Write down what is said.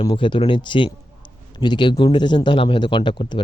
মুখে তুলে নিচ্ছি। যদি কেউ গুড় নিতে চান তাহলে আমার সাথে কন্ট্যাক্ট করতে পারেন।